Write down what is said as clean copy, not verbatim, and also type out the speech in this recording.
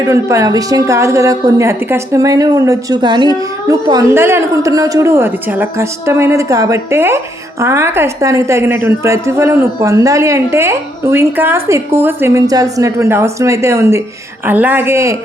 విషయం కాదు కదా. కొన్ని అతి కష్టమైనవి ఉండొచ్చు, కానీ నువ్వు పొందాలి అనుకుంటున్నావు చూడు, అది చాలా కష్టమైనది. కాబట్టే ఆ కష్టానికి తగినటువంటి ప్రతిఫలం నువ్వు పొందాలి అంటే నువ్వు ఇంకాస్త ఎక్కువగా శ్రమించాల్సినటువంటి అవసరం అయితే ఉంది. అలాగే.